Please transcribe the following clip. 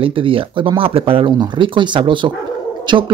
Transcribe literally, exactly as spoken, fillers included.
Excelente día. Hoy vamos a preparar unos ricos y sabrosos choclos.